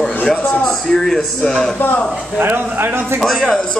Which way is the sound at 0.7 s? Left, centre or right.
Centre.